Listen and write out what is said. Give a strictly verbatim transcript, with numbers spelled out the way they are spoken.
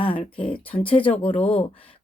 이렇게 전체적으로.